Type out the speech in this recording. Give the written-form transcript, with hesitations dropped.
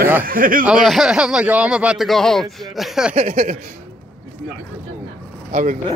I'm like, yo, I'm about to go home. It's not. I would.